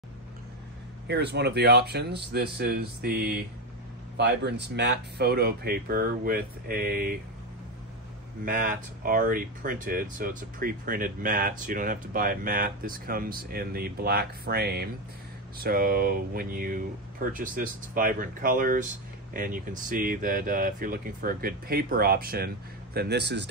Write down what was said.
Here's one of the options. This is the Vibrance Matte Photo Paper with a mat already printed, so it's a pre-printed mat, so you don't have to buy a mat. This comes in the black frame, so when you purchase this, it's vibrant colors, and you can see that if you're looking for a good paper option, then this is